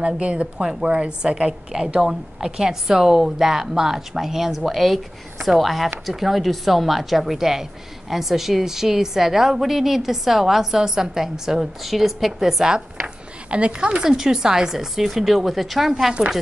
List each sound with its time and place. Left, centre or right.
0.0 s a woman's voice: right
0.6 s a woman's voice: centre
0.8 s a woman's voice: right
12.7 s a sound: right
14.0 s a woman's voice: centre
16.1 s a woman's voice: centre